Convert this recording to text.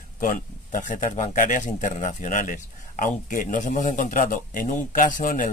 con tarjetas bancarias internacionales, aunque nos hemos encontrado en un caso en el